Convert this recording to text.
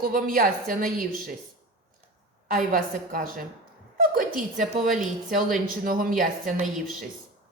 М'ясця наївшись. А Івасик каже: "Покотіться, поваліться, оленчиного м'ясця наївшись".